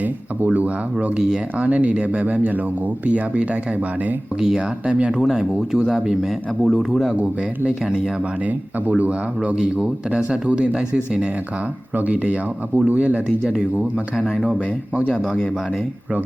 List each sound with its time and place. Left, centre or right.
0.0 s a sound: right
1.5 s speech: right
4.4 s speech: centre
5.2 s speech: centre
7.1 s speech: right
8.4 s speech: right
11.9 s speech: right
15.2 s a man's voice: centre